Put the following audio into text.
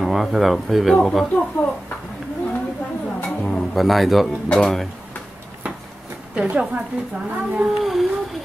Wa kha phei ve bawk a. Banai dawn a ni.